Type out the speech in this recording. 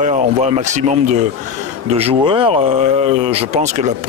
On voit un maximum de joueurs. Je pense que la